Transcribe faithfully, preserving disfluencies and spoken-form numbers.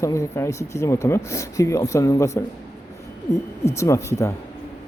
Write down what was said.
성장시키지 못하면 소용이 없다는 것을 잊지 맙시다.